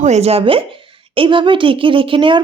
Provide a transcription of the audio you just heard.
হয়ে যাবে। এইভাবে ঢেকে রেখে নেওয়ার।